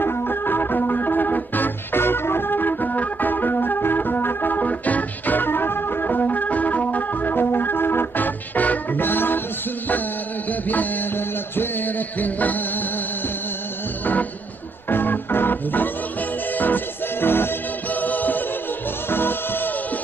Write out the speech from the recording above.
Guarda sul mare che viene leggero che va. Sono felice, sereno, ancora non.